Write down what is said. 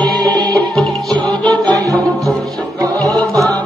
Sudu kayung.